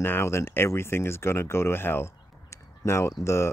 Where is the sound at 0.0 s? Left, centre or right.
Left.